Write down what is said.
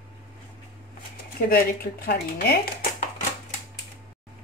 كذلك ال praliné.